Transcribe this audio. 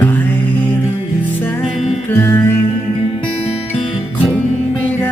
เราอยู่แสนไกล คงไม่ได้